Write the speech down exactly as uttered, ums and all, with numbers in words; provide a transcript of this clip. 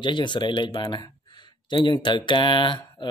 អញ្ចឹងយើងសេរីលេខបានណា។ អញ្ចឹងយើងត្រូវការ